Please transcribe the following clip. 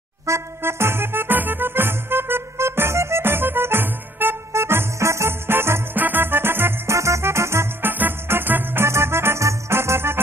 (no speech)